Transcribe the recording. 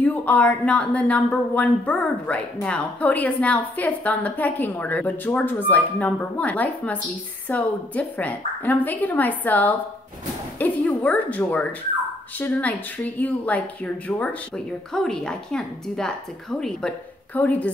You are not the number one bird right now. Cody is now fifth on the pecking order, but George was like number one. Life must be so different. And I'm thinking to myself, if you were George, shouldn't I treat you like you're George? But you're Cody. I can't do that to Cody. But Cody